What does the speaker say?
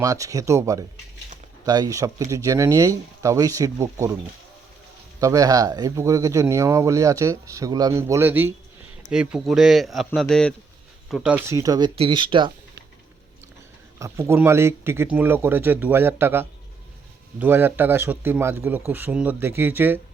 মাছ খেতেও পারে। তাই সব কিছু জেনে নিয়েই তবেই সিট বুক করুন। তবে হ্যাঁ, এই পুকুরে কিছু নিয়মাবলী আছে, সেগুলো আমি বলে দিই। এই পুকুরে আপনাদের টোটাল সিট হবে 30টা। আর পুকুর মালিক টিকিট মূল্য করেছে 2000 টাকা। 2000 টাকায় সত্যি মাছগুলো খুব সুন্দর দেখিয়েছে।